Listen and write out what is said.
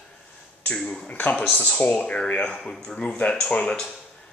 to encompass this whole area. We've removed that toilet.